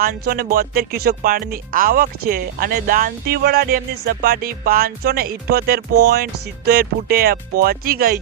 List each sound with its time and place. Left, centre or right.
0.0 s music: right